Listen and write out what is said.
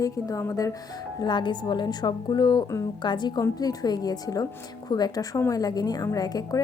কিন্তু আমাদের লাগেজ বলেন সবগুলো কাজই কমপ্লিট হয়ে গিয়েছিল, খুব একটা সময় লাগেনি। আমরা এক এক করে।